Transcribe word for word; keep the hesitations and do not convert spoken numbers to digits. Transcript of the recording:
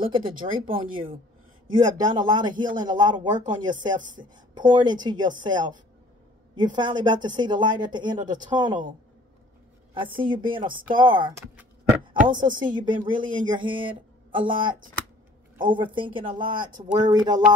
Look at the drape on you. You have done a lot of healing, a lot of work on yourself, pouring into yourself. You're finally about to see the light at the end of the tunnel. I see you being a star. I also see you've been really in your head a lot, overthinking a lot, worried a lot.